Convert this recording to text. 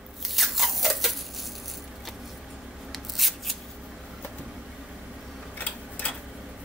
(no speech)